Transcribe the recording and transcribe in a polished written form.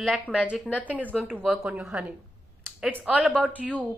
Black magic, nothing is going to work on you, honey. It's all about you.